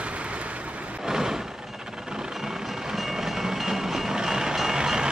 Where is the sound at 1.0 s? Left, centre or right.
Centre.